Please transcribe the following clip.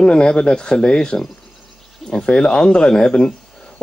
Hebben het gelezen. En vele anderen hebben.